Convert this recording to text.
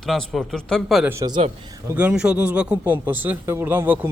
Transporter. Tabi paylaşacağız abi. Bu görmüş olduğunuz vakum pompası ve buradan vakum.